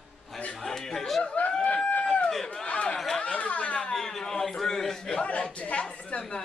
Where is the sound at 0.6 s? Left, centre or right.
Centre.